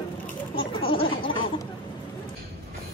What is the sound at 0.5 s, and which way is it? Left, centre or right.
Chatter, centre.